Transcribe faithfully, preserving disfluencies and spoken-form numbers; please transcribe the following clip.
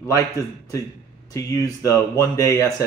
like to, to, to use the one day S